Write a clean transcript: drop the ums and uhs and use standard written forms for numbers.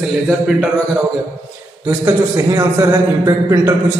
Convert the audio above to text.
Laser printer वगैरह हो गया। तो इसका जो सही आंसर है इम्पैक्ट प्रिंटर पूछा।